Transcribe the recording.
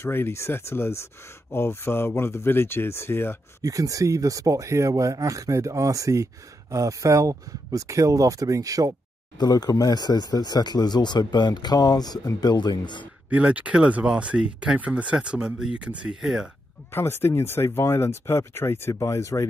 Israeli settlers of one of the villages here. You can see the spot here where Ahmed Arsi fell, was killed after being shot. The local mayor says that settlers also burned cars and buildings. The alleged killers of Arsi came from the settlement that you can see here. Palestinians say violence perpetrated by Israeli